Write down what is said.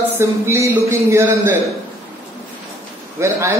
Simply looking here and there. When I